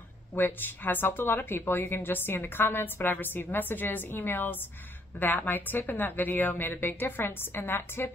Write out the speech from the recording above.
which has helped a lot of people. You can just see in the comments, but I've received messages, emails, that my tip in that video made a big difference. And that tip